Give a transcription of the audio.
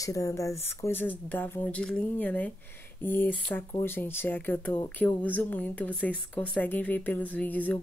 Tirando as coisas da Avon de linha, né? E essa cor, gente, é a que eu uso muito, vocês conseguem ver pelos vídeos, eu